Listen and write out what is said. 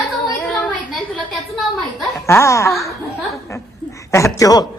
त्याचं वय तुला माहित नाही, तुला त्याचं नाव माहित आहे. हा, तो.